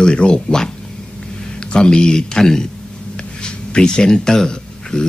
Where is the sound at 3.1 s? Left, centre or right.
Centre.